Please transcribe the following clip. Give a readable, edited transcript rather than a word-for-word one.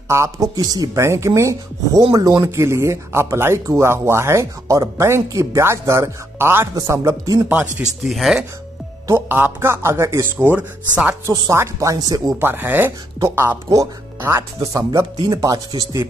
आपको किसी बैंक में होम लोन के लिए अप्लाई किया हुआ है और बैंक की ब्याज दर 8.35% है, तो आपका अगर स्कोर 760 पॉइंट से ऊपर है तो आपको 8.35%